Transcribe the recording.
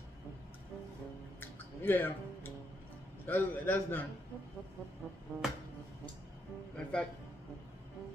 Yeah, that's done. Matter of fact,